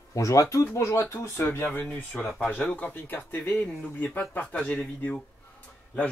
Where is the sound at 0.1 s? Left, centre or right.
Left.